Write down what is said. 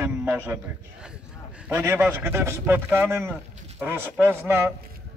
Może być. Ponieważ gdy w spotkanym rozpozna.